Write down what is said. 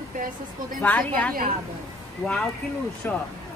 Peças podendo ser variada. Uau, que luxo, ó.